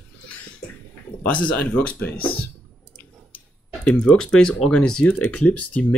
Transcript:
Was ist ein Workspace? Im Workspace organisiert Eclipse die